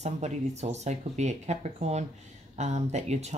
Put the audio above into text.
Somebody, this also could be a Capricorn, that you're